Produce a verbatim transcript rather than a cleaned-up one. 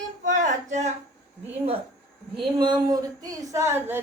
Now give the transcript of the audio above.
पिंपळाच्या भीम भीममूर्ती साजली.